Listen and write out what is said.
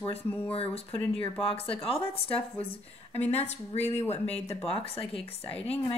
Worth more was put into your box. Like all that stuff was, I mean, that's really what made the box like exciting. And